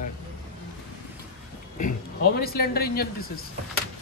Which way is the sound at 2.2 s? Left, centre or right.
Left.